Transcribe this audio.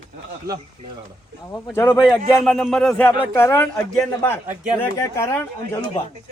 ચલો ભાઈ, 11મા નંબર હશે આપણે કરણ, 11 ને 12 એટલે કે કરણ અને જલુભા.